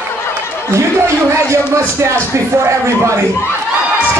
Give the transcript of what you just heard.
You know you had your mustache before everybody.